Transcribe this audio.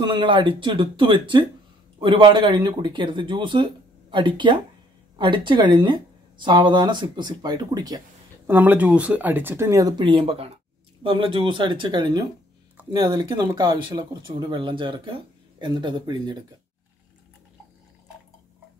നിങ്ങൾ അടിച്ചെടുത്ത് വെച്ച് ഒരുപാട് കഴിഞ്ഞ് കുടിക്കരുത്. ജ്യൂസ് അടിക്കുക, അടിച്ചു കഴിഞ്ഞ് സാവധാനം സിപ്പ് സിപ്പായിട്ട് കുടിക്കുക. നമ്മൾ ജ്യൂസ് അടിച്ചിട്ട് ഇനി അത് പിഴിയുമ്പോൾ കാണാം. അപ്പോൾ നമ്മൾ ജ്യൂസ് അടിച്ച് കഴിഞ്ഞു. ഇനി അതിലേക്ക് നമുക്ക് ആവശ്യമുള്ള കുറച്ചുകൂടി വെള്ളം ചേർക്കുക, എന്നിട്ടത് പിഴിഞ്ഞെടുക്കുക.